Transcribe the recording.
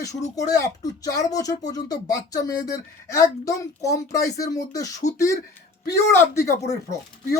শুরু করে up to 4 বছর পর্যন্ত বাচ্চা মেয়েদের একদম কম প্রাইসের মধ্যে সুতির পিওর আদ্দি কাপড়ের ফ্রক, পিওর।